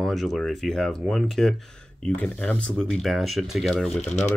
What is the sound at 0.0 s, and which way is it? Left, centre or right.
Speech, centre.